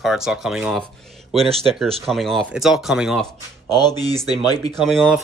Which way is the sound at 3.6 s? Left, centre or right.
Centre.